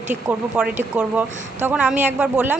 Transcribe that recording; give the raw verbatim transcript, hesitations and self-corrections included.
ঠিক করবো, পরে ঠিক করব। তখন আমি একবার বললাম।